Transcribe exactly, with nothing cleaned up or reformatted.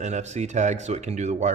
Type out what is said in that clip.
N F C tag so it can do the wireless.